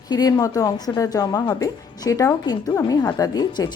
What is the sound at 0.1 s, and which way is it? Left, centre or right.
Speech, centre.